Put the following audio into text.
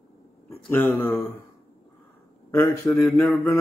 And Eric said he had never been